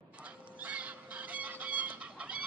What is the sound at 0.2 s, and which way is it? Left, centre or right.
Chicken, right.